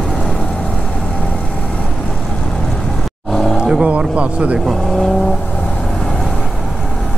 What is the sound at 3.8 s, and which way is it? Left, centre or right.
Speech, right.